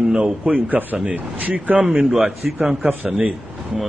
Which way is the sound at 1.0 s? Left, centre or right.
Right.